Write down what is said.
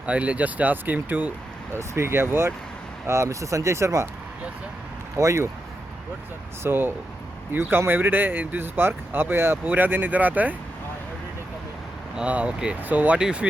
I just ask him to speak a word. Mr. Sanjay Sharma. Yes, sir. How are you? Good, sir. So you come every day in this park? आप पूरा दिन इधर आता है? Every day come here. हाँ, okay. So what you feel?